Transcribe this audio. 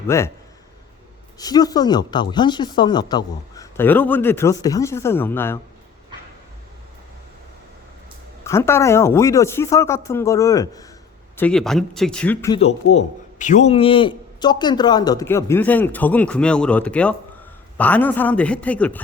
왜? 실효성이 없다고, 현실성이 없다고. 자, 여러분들이 들었을 때 현실성이 없나요? 간단해요. 오히려 시설 같은 거를 저기 지을 필요도 없고 비용이 적게 들어가는데 어떻게 해요? 민생 적은 금액으로 어떻게 해요? 많은 사람들이 혜택을